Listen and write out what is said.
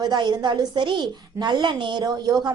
இருந்தாலும் சரி, நல்ல நேரம் யோகம்.